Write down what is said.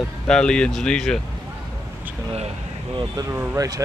Bali, Indonesia. Just gonna go a bit of a right.